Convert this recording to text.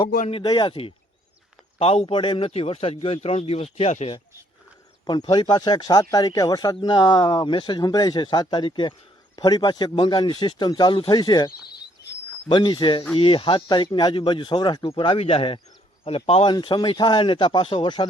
ભગવાનની દયાથી પાવું પડે એમ નથી. વરસાદ ગયો 3 દિવસ થયા છે, પણ ફરી પાછા એક 7 તારીખે વરસાદના મેસેજ સંભળાય છે. 7 તારીખે ફરી પાછી એક બંગાળની સિસ્ટમ ચાલુ થઈ છે, બની છે. એ 7 તારીખની આજુબાજુ સૌરાષ્ટ્ર ઉપર આવી જશે, એટલે પાવાનો સમય થાય ને ત્યાં પાછો વરસાદ.